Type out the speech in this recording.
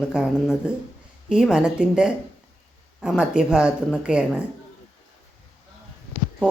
കാണുന്നത്. ഈ വനത്തിന്റെ ആ മധ്യഭാഗത്തു നിന്നൊക്കെയാണ്.